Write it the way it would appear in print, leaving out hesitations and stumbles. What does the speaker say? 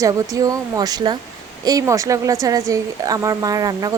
যাবতীয় মশলা। এই মশলাগুলো ছাড়া যে আমার মা রান্না।